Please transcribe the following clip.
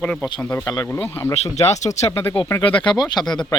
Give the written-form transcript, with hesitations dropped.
সকলের পছন্দ হবে কালারগুলো। আমরা শুধু জাস্ট হচ্ছে আপনাদেরকে ওপেন করে দেখাবো, সাথে সাথে।